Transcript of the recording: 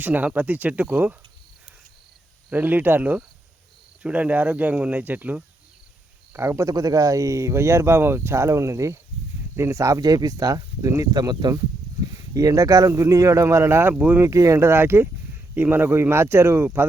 ప్రతి చెట్టుకు 2 లీటర్లు. చూడండి, ఆరోగ్యంగా ఉన్నాయి చెట్లు. కాకపోతే కొద్దిగా ఈ వయ్యారి భామ చాలా ఉన్నది. దీన్ని సాపు చేపిస్తా, దున్నిస్తా మొత్తం. ఈ ఎండాకాలం దున్నియడం వలన భూమికి ఎండ తాకి ఈ మనకు ఈ మాచరు.